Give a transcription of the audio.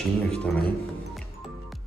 Aqui também.